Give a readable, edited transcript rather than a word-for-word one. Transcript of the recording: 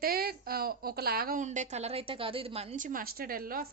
అయితే ఒకలాగా ఉండే కలర్ అయితే కాదు, ఇది మంచి మస్టర్డ్ ఎల్లో.